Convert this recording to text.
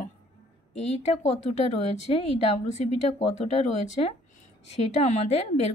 এইটা কতটা রয়েছে, এই ডাব্লুসিপিটা কতটা রয়েছে সেটা আমাদের বের।